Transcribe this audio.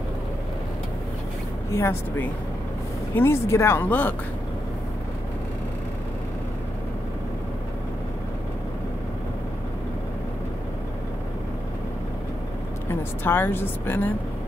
He has to be. He needs to get out and look. And his tires are spinning.